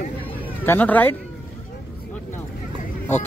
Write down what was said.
Cannot ride? Not now. Okay.